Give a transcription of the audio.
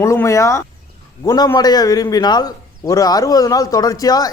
முழுமையாக குணமடைய விரும்பினால் ஒரு 60 நாள் தொடர்ச்சியாக.